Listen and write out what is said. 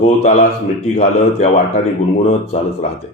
सभोवतालास मिठी घालत या वाटाने गुणगुणत चालत राहते.